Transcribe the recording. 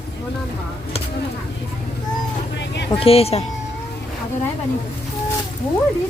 โอเคจ้ะ เอาตัวไหนบัดนี้ โอ้ยดี